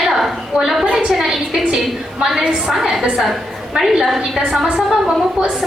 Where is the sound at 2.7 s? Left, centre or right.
Centre.